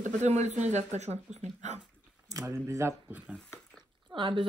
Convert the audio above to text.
Это по твоему лицу нельзя сказать, что он вкусный. А беза вкусно. А, без.